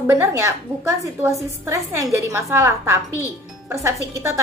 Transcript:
Sebenarnya bukan situasi stresnya yang jadi masalah, tapi persepsi kita.